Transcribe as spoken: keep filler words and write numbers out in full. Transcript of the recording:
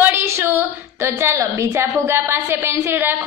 તોડીશું. તો ચાલો, બીજા ફુગ્ગા પાસે પેન્સિલ રાખો.